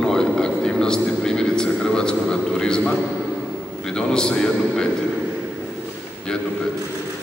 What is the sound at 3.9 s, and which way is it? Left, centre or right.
Speech, centre.